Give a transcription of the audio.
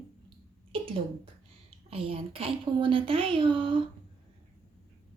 itlog. Ayan, kain po muna tayo.